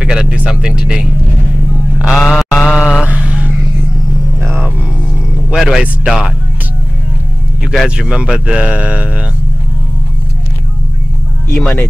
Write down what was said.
We gotta do something today. Where do I start? You guys remember the Imane